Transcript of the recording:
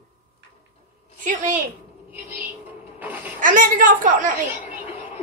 Shoot me. I meant the golf cart, not me.